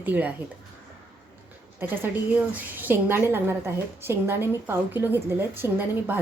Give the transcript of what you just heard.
तीळ आहेत. त्याच्यासाठी शेंगदाणे लागणार आहेत. शेंगदाणे मी पाव किलो घेतलेले आहेत. शेंगदाणे मी.